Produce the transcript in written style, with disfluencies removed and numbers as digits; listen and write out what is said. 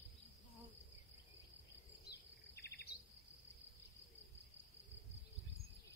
(no speech)